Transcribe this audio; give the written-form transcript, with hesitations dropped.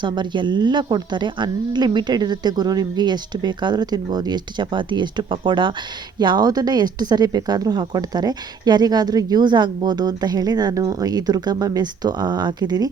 ಸಾಂಬಾರು ಎಲ್ಲ ಕೊಡ್ತಾರೆ. ಅನ್ಲಿಮಿಟೆಡ್ ಇರುತ್ತೆ ಗುರು, ನಿಮಗೆ ಎಷ್ಟು ಬೇಕಾದರೂ ತಿನ್ಬೋದು. ಎಷ್ಟು ಚಪಾತಿ, ಎಷ್ಟು ಪಕೋಡ, ಯಾವುದನ್ನು ಎಷ್ಟು ಸರಿ ಬೇಕಾದರೂ ಹಾಕ್ಕೊಡ್ತಾರೆ. ಯಾರಿಗಾದರೂ ಯೂಸ್ ಆಗ್ಬೋದು ಅಂತ ಹೇಳಿ ನಾನು ಈ ದುರ್ಗಮ್ಮ ಮೆಸ್ದು ಹಾಕಿದ್ದೀನಿ.